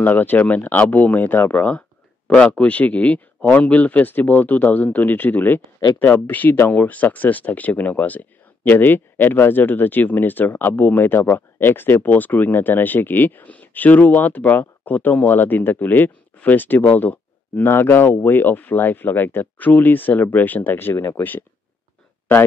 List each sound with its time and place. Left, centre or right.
0.0 s speech: left
1.6 s a sound: left
2.5 s speech: left
12.0 s speech: left
17.6 s speech: left